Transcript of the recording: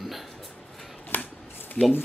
Long.